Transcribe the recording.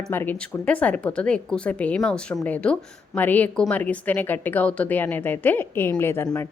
మరిగించుకుంటే సరిపోతుంది, ఎక్కువసేపు ఏం అవసరం లేదు. మరీ ఎక్కువ మరిగిస్తేనే గట్టిగా అవుతుంది అనేది అయితే ఏం లేదనమాట.